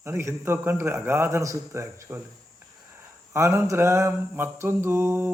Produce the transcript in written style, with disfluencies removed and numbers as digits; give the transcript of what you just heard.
ನನಗೆ ಇಂಥವು ಕಂಡ್ರೆ ಅಗಾಧ ಅನಿಸುತ್ತೆ ಆ್ಯಕ್ಚುಲಿ. ಆನಂತರ ಮತ್ತೊಂದು.